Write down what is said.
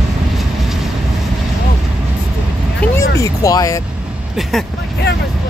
Can you be quiet? My camera's